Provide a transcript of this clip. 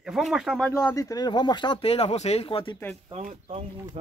Eu vou mostrar mais do lado de trem, eu vou mostrar a telha a vocês, qual tipo estão usando.